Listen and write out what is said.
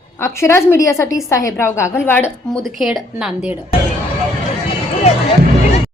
Akshraj मीडियासाठी Sahebrao गागलवाड, Mudkhed, Nanded.